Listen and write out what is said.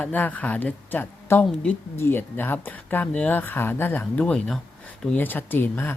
หน้าขาและจะต้องยึดเหยียดนะครับ กล้ามเนื้อขาด้านหลังด้วยเนาะตรงนี้ชัดเจนมาก